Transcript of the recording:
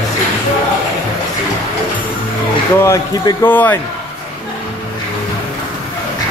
Keep it going, keep it going.